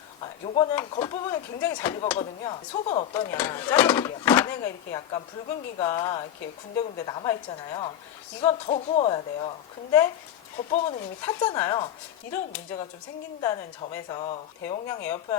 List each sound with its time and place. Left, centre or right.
0.2 s speech: centre